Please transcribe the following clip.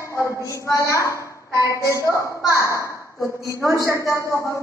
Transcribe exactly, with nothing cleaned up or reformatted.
और बीच वाला काट दे तो पात। तो तीनों शब्द को हम।